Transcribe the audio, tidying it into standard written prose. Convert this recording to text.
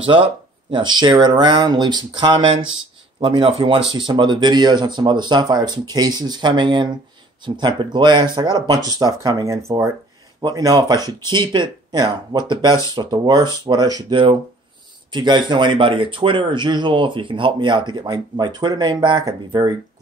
Up, you know, share it around, leave some comments. Let me know if you want to see some other videos on some other stuff. I have some cases coming in, some tempered glass. I got a bunch of stuff coming in for it. Let me know if I should keep it, you know, what the best, what the worst, what I should do. If you guys know anybody at Twitter, as usual, if you can help me out to get my Twitter name back, I'd be very